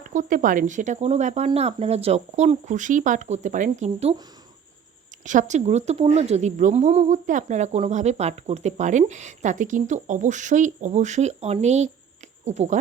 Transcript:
করতে পারেন, সেটা কোনো ব্যাপার না, আপনারা যখন খুশি পাঠ করতে পারেন। কিন্তু সবচেয়ে গুরুত্বপূর্ণ, যদি ব্রহ্ম মুহূর্তে আপনারা কোনোভাবে পাঠ করতে পারেন, তাতে কিন্তু অবশ্যই অবশ্যই অনেক উপকার।